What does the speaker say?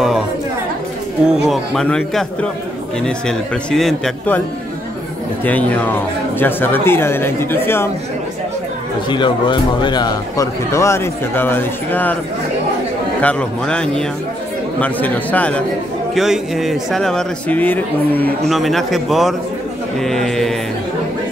Hugo Manuel Castro, quien es el presidente actual. Este año ya se retira de la institución. Allí lo podemos ver a Jorge Tovares, que acaba de llegar, Carlos Moraña, Marcelo Sala, que hoy Sala va a recibir un homenaje por